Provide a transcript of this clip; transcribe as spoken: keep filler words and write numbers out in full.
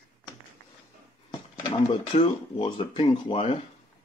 Number two was the pink wire.